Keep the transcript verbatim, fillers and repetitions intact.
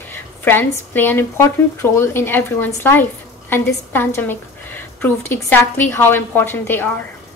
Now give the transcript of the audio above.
Friends play an important role in everyone's life, and this pandemic proved exactly how important they are.